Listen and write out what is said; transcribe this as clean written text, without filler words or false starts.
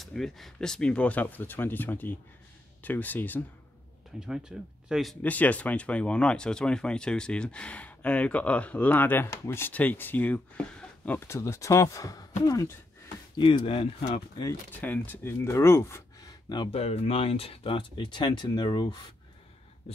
This has been brought out for the 2022 season. 2022? This year's 2021, right, so 2022 season. You've got a ladder which takes you up to the top, and you then have a tent in the roof. Now bear in mind that a tent in the roof is